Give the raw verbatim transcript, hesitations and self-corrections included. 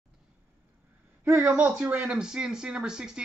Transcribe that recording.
Here we go, multi-random C N C number sixty.